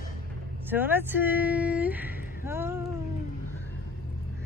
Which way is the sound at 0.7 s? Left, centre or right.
Centre.